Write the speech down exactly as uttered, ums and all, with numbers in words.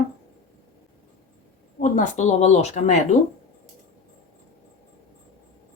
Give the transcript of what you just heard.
одна столова ложка меду.